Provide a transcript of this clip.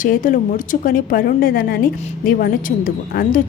చేతులు ముడుచుకొని పరుండెదనని నీవనుచుందువు.